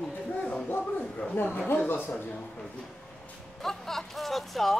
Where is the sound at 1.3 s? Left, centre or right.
Left.